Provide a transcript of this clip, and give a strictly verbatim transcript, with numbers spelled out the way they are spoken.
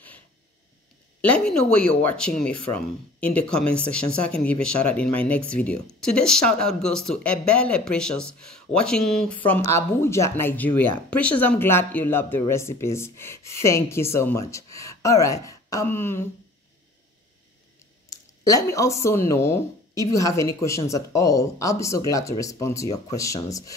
Let me know where you're watching me from in the comment section so I can give a shout out in my next video. Today's shout out goes to Ebele Precious, watching from Abuja, Nigeria. Precious, I'm glad you love the recipes. Thank you so much. All right. Um, let me also know if you have any questions at all. I'll be so glad to respond to your questions.